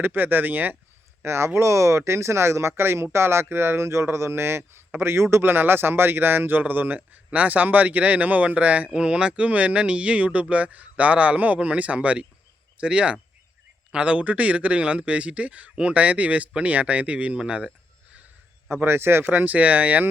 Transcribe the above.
கடுப்பேற்றாதீங்க. அவ்வளோ டென்ஷன் ஆகுது. மக்களை முட்டாளாக்குறாருன்னு சொல்கிறது ஒன்று, அப்புறம் யூடியூப்பில் நல்லா சம்பாதிக்கிறான்னு சொல்கிறது ஒன்று. நான் சம்பாதிக்கிறேன், என்னமோ பண்ணுறேன், உனக்கும் என்ன, நீயும் யூடியூப்பில் தாராளமாக ஓப்பன் பண்ணி சம்பாதி, சரியா? அதை விட்டுட்டு இருக்கிறவங்கள வந்து பேசிட்டு உன் டயத்தையும் வேஸ்ட் பண்ணி என் டயத்தையும் வீண் பண்ணாத. அப்புறம் ஃப்ரெண்ட்ஸ், என்.